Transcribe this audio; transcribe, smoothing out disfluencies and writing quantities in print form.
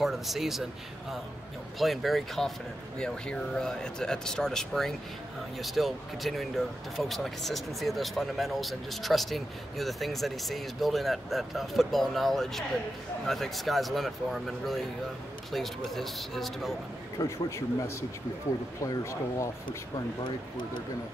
Part of the season, playing very confident, here at the start of spring, still continuing to focus on the consistency of those fundamentals and just trusting, the things that he sees, building that football knowledge. But I think the sky's the limit for him, and really pleased with his development. Coach, what's your message before the players go off for spring break, where they're going to